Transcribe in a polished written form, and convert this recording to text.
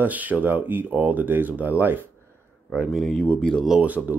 Shalt thou eat all the days of thy life, right? Meaning you will be the lowest of the